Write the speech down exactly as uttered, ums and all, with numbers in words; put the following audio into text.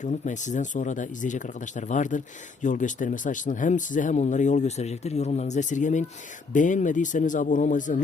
Unutmayın, sizden sonra da izleyecek arkadaşlar vardır. Yol göstermesi açısından hem size hem onlara yol gösterecektir. Yorumlarınızı esirgemeyin. Beğenmediyseniz, abone olmadıysanız.